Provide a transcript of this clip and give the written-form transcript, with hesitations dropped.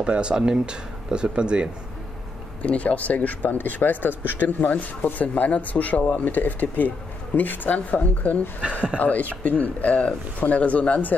Ob er es annimmt, das wird man sehen. Bin ich auch sehr gespannt. Ich weiß, dass bestimmt 90% meiner Zuschauer mit der FDP nichts anfangen können, aber ich bin von der Resonanz her